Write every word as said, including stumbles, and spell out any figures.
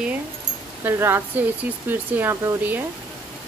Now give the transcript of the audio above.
ये कल रात से इसी स्पीड से यहाँ पे हो रही है।